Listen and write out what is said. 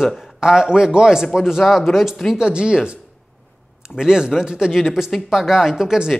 O E-goi você pode usar durante 30 dias. Beleza? Durante 30 dias, depois você tem que pagar. Então, quer dizer,